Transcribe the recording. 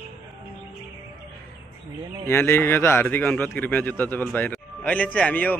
यहाँ लेखेको छ हार्दिक अनुरोध, कृपया जुत्ता चप्पल बाहिर। अहिले चाहिँ हामी यो।